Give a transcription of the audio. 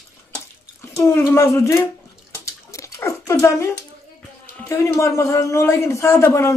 सुँगुरको मासु चाहिँ यस्तो दामी, त्यो पनि मरमसला नलाइकन सादा बनाउनु।